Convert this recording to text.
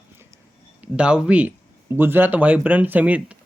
10वी Gujarat vibrant summit.